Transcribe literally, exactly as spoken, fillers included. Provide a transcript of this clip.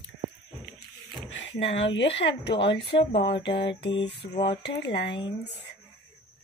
Now you have to also border these water lines.